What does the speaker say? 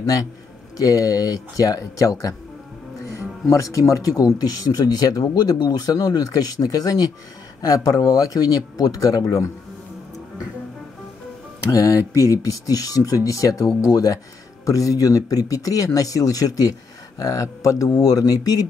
Одна тялка. Морским артикулом 1710 года был установлен в качестве наказания проволакивание под кораблем. Перепись 1710 года, произведенная при Петре, носила черты подворной переписи.